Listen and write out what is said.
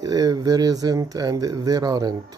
There isn't and there aren't.